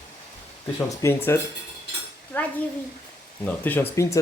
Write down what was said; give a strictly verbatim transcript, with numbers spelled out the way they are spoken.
tysiąc pięćset. Dwa dziewięć. No, tysiąc pięćset.